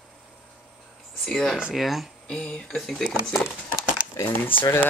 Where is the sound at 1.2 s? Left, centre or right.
Centre.